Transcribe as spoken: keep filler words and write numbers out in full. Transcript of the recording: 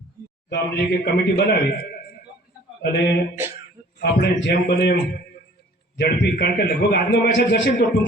ગામ તરીકે કમિટી બનાવી અને આપણે જેમ બને એમ ઝડપી, કારણ કે લગભગ આજનો મેસેજ જશે ને તો ટૂંક.